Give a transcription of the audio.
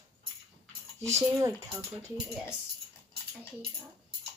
Did you see me like teleport to you? Yes. I hate that.